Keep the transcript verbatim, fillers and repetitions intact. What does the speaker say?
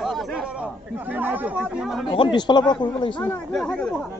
অকণ পিছফালৰ পৰা কৰিব লাগিছিল।